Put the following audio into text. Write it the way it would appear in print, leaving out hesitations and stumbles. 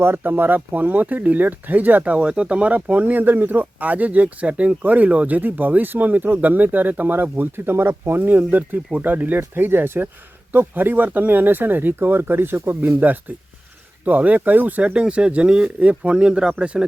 વાર તમારા ફોનમાંથી ડિલીટ થઈ જતા હોય તો તમારા ફોનની અંદર મિત્રો આજે જ એક સેટિંગ કરી લો, જેથી ભવિષ્યમાં મિત્રો ગમે ત્યારે તમારા ભૂલથી તમારા ફોનની અંદરથી ફોટા ડિલીટ થઈ જાય છે તો ફરીવાર તમે એને છે ને રિકવર કરી શકો બિંદાસથી. તો હવે કયું સેટિંગ છે જેની એ ફોનની અંદર આપણે છે ને